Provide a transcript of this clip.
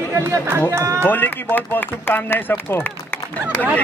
होली की बहुत बहुत शुभकामनाएं सबको।